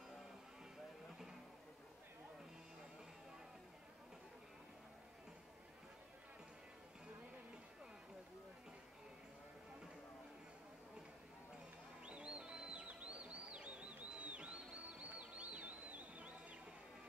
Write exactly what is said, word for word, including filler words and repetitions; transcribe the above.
(no speech)